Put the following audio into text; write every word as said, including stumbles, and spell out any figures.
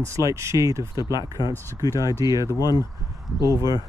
In slight shade of the blackcurrants is a good idea. The one over